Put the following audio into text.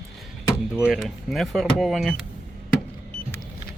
Двері не фарбовані.